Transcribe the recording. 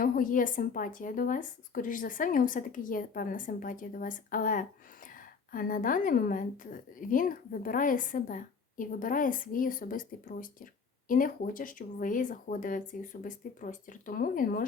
Нього є симпатія до вас, скоріш за все, в нього все-таки є певна симпатія до вас, але на даний момент він вибирає себе і вибирає свій особистий простір. І не хоче, щоб ви заходили в цей особистий простір. Тому він може.